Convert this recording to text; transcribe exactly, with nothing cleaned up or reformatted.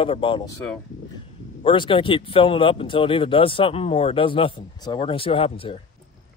Other bottle. So we're just gonna keep filling it up until it either does something or it does nothing. So we're gonna see what happens here.